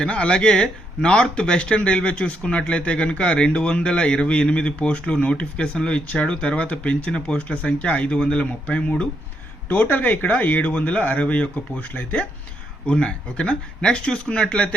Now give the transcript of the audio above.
అలాగే north western railway చూసుకున్నట్లయితే కనుక 228 పోస్టులు నోటిఫికేషన్లో ఇచ్చాడు. తర్వాత పెంచిన పోస్టుల సంఖ్య 533. టోటల్గా ఇక్కడ 761 పోస్టులు అయితే ఉన్నాయి. ఓకేనా. నెక్స్ట్ చూసుకున్నట్లయితే